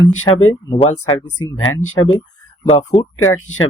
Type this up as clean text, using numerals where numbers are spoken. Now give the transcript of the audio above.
হিসাবে, mobile servicing van হিসাবে বা ফুড ট্রাক হিসাবে।